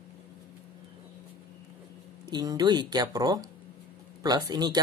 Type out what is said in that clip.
Into E cap rho plus, ഇനി E.